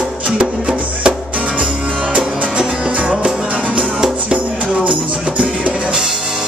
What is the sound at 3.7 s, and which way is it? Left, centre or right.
Music, right.